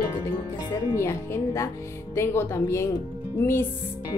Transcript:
Lo que tengo que hacer, mi agenda. Tengo también mis